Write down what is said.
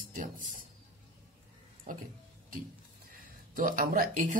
Distance, ওকে, টি। তো আমরা এখান